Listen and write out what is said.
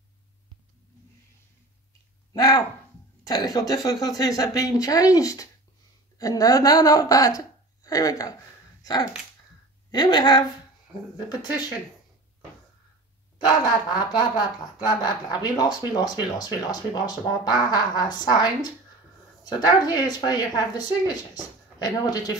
Now, technical difficulties have been changed. And no, not bad. Here we go. So, here we have the petition. Blah, blah, blah, blah, blah, blah, blah, blah, blah. We lost, we lost, we lost, we lost, we lost, blah, blah, blah, blah, signed. So down here is where you have the signatures. In order to